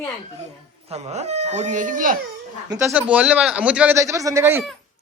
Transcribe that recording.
थांबा हा. ओढणी यायची तुला. मग तसं बोललं मोतीबागेत जायचं बरं संध्याकाळी.